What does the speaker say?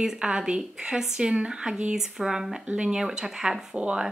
These are the Kirsten Huggies from Linjer, which I've had for